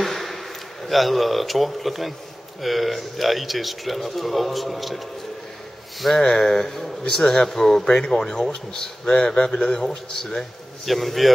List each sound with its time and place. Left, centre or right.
0.0 s a sound: centre
0.8 s speech: centre
6.1 s speech: centre